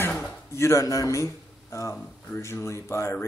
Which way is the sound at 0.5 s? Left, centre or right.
Left.